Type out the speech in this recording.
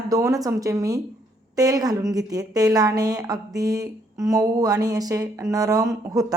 2 चमचे मी तेल घालून घेते. तेलाने अगदी मऊ आणि असे नरम होतात.